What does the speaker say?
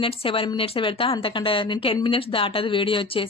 7 minutes పెడతా, అంతకంటే నేను 10 మినిట్స్ దాటదు వీడియో వచ్చేసి.